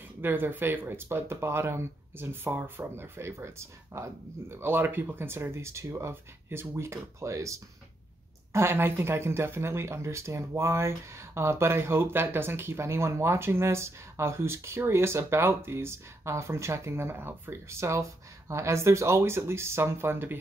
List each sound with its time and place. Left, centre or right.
0.2 s speech: right